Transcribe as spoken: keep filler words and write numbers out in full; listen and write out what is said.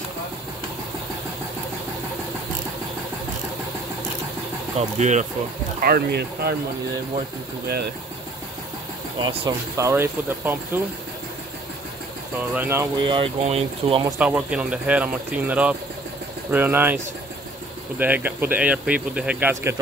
How beautiful. Harmony, harmony, they're working together. Awesome. So I already put the pump too. So right now we are going to, I'm gonna start working on the head. I'm gonna clean it up real nice. Put the head, put the A R P, put the head gasket.